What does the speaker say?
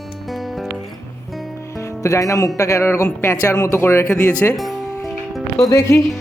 তো জানি না মুখটাকে আরও এরকম প্যাঁচার মতো করে রেখে দিয়েছে। তো দেখি।